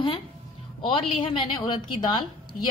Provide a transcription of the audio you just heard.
है। और ली है मैंने उड़द की दाल, ये।